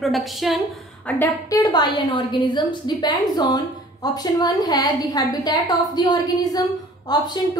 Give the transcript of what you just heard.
Production adapted by an organism depends on, option 1 है the habitat of the organism, option